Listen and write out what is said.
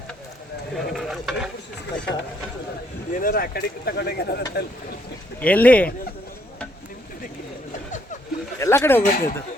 ಏನಾರ ಆ ಕಡೆಗೆ ತಗೊಂಡಾಗ ಏನಾರ. ಎಲ್ಲಿ? ಎಲ್ಲ ಕಡೆ ಹೋಗುತ್ತೆ ಇದು.